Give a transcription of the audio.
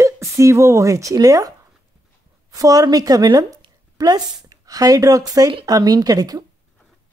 COOH இல்லையா, formic அமிலம் plus hydroxyl Ameen கிடைக்கும்.